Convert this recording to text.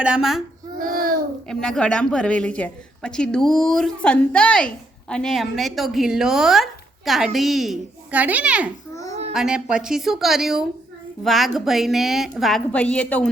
ગળામાં, એમના ગળામાં ભરવેલી છે. પછી દૂર સંતાઈ અને એમણે તો ગિલ્લોર કાઢી કાઢી ને, અને પછી શું કર્યું? વાઘભાઈએ તો.